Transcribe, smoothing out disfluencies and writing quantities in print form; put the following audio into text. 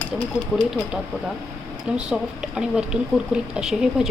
एकदम कुरकुरीत होतात बघा, एकदम सॉफ्ट आणि वरतून कुरकुरीत असे हे भजे.